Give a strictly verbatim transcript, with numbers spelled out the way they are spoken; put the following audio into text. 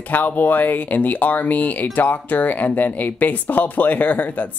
Cowboy, in the army, a doctor, and then a baseball player. That's